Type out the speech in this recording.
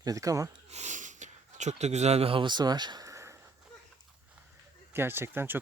Gitmedik ama çok da güzel bir havası var. Gerçekten çok.